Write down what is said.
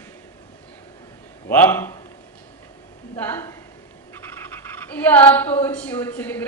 Вам? Да. Я получила телеграмму.